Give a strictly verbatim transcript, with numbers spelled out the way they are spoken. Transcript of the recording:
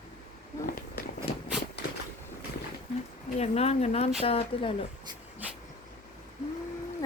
อยากนอนก็นอนต่อติละลูก